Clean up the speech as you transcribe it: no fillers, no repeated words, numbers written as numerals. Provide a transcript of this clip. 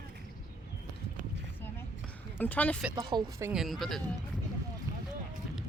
I'm trying to fit the whole thing in, but it.